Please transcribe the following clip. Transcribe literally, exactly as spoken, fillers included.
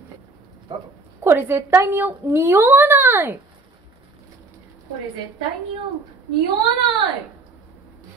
これ絶対にお、匂わない。これ絶対匂う、匂わない。